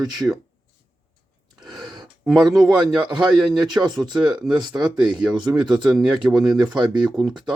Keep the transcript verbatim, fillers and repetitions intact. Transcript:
Марнування, гаяння часу — це не стратегія. Розумієте, це ніякі вони не Фабії Кункта.